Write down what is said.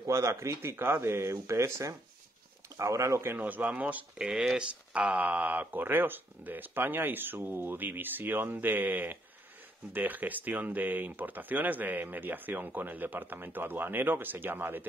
Adecuada crítica de UPS. Ahora lo que nos vamos es a Correos de España y su división de gestión de importaciones, de mediación con el departamento aduanero, que se llama.